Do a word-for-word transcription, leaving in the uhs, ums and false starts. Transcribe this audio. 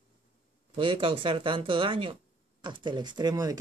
Puede causar tanto daño hasta el extremo de que